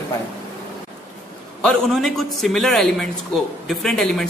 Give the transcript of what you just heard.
पाए। और उन्होंने कुछ सिमिलर एलिमेंट्स को डिफरेंट एलिमेंट्स।